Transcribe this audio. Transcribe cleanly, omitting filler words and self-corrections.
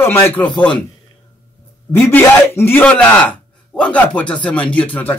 Microphone. BBI ndio la. Wangapi watasema ndio tunataka?